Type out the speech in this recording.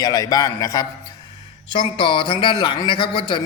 อะไรบ้างนะครับ ช่องต่อทางด้านหลังนะครับก็จะ